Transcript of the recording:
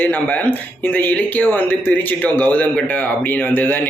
நம்ம இந்த இலக்கியம் வந்து பிரிச்சுட்டோம் கௌதம் கிட்ட அப்படின்னு வந்து தான்.